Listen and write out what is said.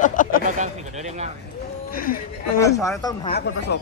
สอนต้องหาคนประสบ